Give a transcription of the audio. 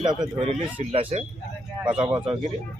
ওকে ধরিলি চিল্লাছে, বাঁচাও বাঁচাও করে।